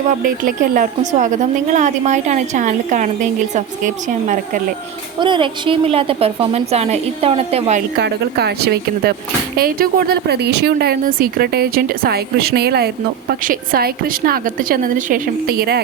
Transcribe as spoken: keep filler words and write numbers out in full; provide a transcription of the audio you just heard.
അപ്ഡേറ്റിലേക്ക് എല്ലാവർക്കും സ്വാഗതം. നിങ്ങൾ ആദ്യമായിട്ടാണ് ചാനൽ കാണുന്നതെങ്കിൽ സബ്സ്ക്രൈബ് ചെയ്യാൻ മറക്കല്ലേ. ഒരു രക്ഷയുമില്ലാത്ത പെർഫോമൻസ് ആണ് ഇത്തവണത്തെ വൈൽഡ് കാർഡുകൾ കാഴ്ചവെക്കുന്നത്. ഏറ്റവും കൂടുതൽ പ്രതീക്ഷയുണ്ടായിരുന്നത് സീക്രട്ട് ഏജൻറ്റ് സായി കൃഷ്ണയിലായിരുന്നു. പക്ഷേ സായി കൃഷ്ണ അകത്ത് ചെന്നതിന് ശേഷം തീരെ.